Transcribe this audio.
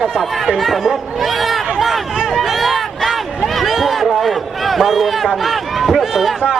กษัตริย์เป็นประมุข พวกเรามารวมกันเพื่อเสริมสร้าง